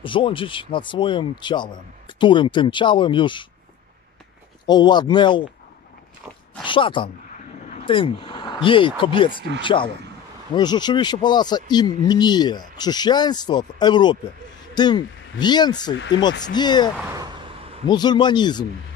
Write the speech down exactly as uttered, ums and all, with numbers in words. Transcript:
Rządzić nad swoim ciałem, którym tym ciałem już owładnął szatan, tym jej kobieckim ciałem. No i rzeczywiście Polacy, im mniej chrześcijaństwa w Europie, tym więcej i mocniej muzułmanizm.